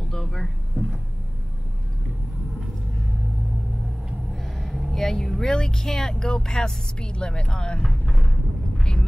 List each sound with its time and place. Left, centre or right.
0.1 s vehicle: centre
4.3 s vehicle: centre
5.4 s speech: centre
7.8 s speech: centre